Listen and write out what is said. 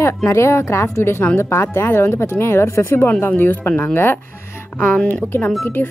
நிறையா craft videos நான் வந்து பார்த்தேன். அதில் வந்து பார்த்திங்கன்னா எல்லோரும் ஃபெவிபாண்ட் தான் வந்து யூஸ் பண்ணாங்க. ஓகே, நம்மக்கிட்டே.